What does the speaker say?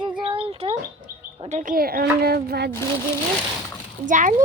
জলটা ওটাকে আমরা বাদ দিয়ে দেবো। জানি।